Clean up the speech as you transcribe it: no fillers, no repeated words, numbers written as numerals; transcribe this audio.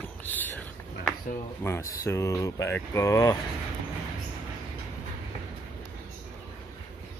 Masuk. Masuk Pak Eko.